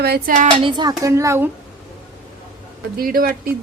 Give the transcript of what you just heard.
ठेवायचं आहे आणि झाकण लावून 1.5 वाटी.